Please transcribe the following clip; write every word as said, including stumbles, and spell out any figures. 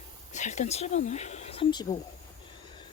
자, 일단 칠 번 홀 삼십오.